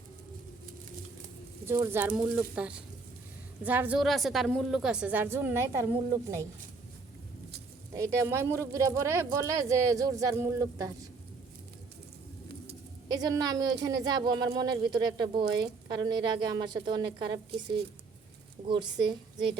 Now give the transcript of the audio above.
জোর যার মূল্য তার, যার জোর আছে তার মূল্য আছে, যার জোর নাই তার মূল্য নাই। এটা ময় মুরব্বীরা বলে যে জোর যার মূল্য তার। এই জন্য আমি ওইখানে যাব, আমার মনের ভিতরে একটা ভয়, কারণ এর আগে আমার সাথে অনেক খারাপ কিছুই ঘটছে যেটা।